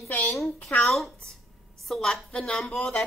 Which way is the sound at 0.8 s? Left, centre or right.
Centre.